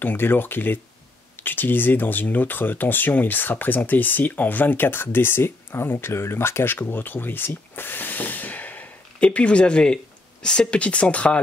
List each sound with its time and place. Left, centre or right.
0.0 s speech: left